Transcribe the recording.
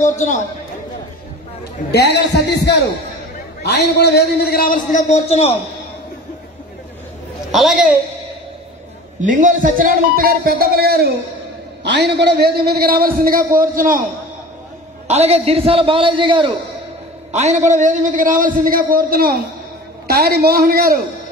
కోరుతున్నాం. డేగల సతీష్ గారు, ఆయన కూడా వేదిక మీదకి రావాల్సిందిగా కోరుతున్నాం. అలాగే లింగోలు సత్యనారాయణమూర్తి గారు, పెద్దప్పలు గారు, ఆయన కూడా వేదిక మీదకి రావాల్సిందిగా కోరుతున్నాం. అలాగే దిరిసాల బాలాజీ గారు, ఆయన కూడా వేదిక మీదకి రావాల్సిందిగా కోరుతున్నాం. తాడి మోహన్ గారు.